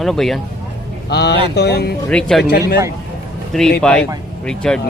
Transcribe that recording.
Ano ba yan? Ito yung Richard Mille? 3.5 Richard.